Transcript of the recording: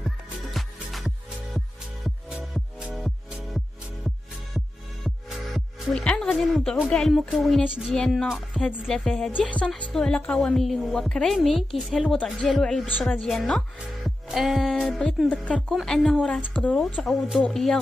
والآن غادي نوضعوا كاع المكونات ديالنا في هاد الزلافه هادي حتى نحصلوا على قوام اللي هو كريمي كيسهل الوضع ديالو على البشرة ديالنا. بغيت نذكركم انه راه تقدروا تعوضوا.